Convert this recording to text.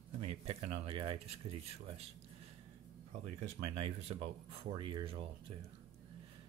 I mean, picking on the guy just because he's Swiss. Probably because my knife is about 40 years old too.